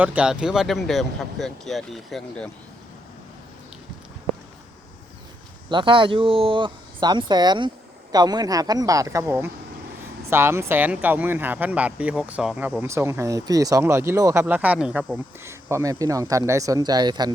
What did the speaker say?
รถกะถือว่าเดิมๆครับ เครื่องเกียร์ดีเครื่องเดิม ราคาอยู่395,000 บาทครับผม 395,000 บาทปี 62 ครับผมส่งให้ฟรี200 กิโลครับราคานี้ครับผมพ่อแม่พี่น้องท่านใดสนใจท่าน